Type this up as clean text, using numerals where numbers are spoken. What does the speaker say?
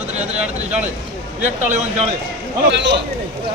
38, 40, 41, 40.